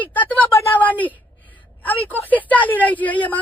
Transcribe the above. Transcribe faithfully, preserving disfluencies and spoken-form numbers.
તત્વ બનાવવાની આવી કોશિશ ચાલી રહી છે અહીંયા.